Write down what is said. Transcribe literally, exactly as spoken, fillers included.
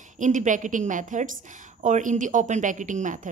in the bracketing methods or in the open bracketing method.